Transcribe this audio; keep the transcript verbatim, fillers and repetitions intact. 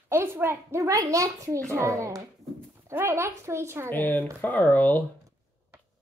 It's right. They're right next to each Carl. other. They're right next to each other. And Carl.